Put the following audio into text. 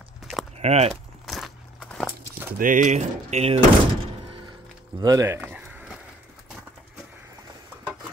All right. So today is the day.